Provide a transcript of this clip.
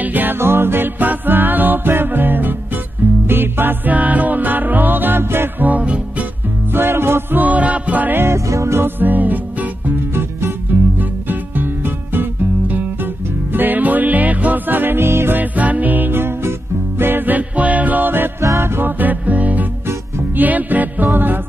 El día 2 del pasado febrero vi pasear un arrogante joven, su hermosura parece un lucero. De muy lejos ha venido esa niña, desde el pueblo de Tlacotepec, y entre todas